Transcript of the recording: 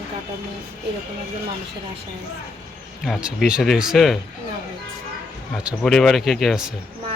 কাটামো, এরকম একজন মানুষের আশায় আছে। আচ্ছা, বিয়ে শাদী হয়েছে? না ভাই। আচ্ছা, পরিবারে কে কে আছে? মা।